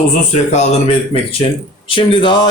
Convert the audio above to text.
Uzun süre kaldığını belirtmek için. Şimdi daha